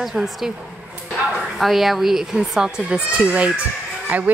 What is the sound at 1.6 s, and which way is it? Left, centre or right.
Speech, centre.